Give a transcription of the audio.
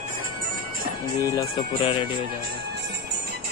अभी लोग तो पूरा रेडी हो जाएगा।